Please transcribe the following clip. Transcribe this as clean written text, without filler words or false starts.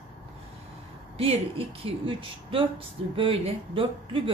1, 2, 3, 4 böyle dörtlü.